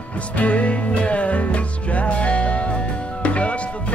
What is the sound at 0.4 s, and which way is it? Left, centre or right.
Music, left.